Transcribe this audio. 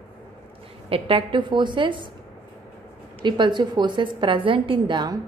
Attractive forces, repulsive forces present in the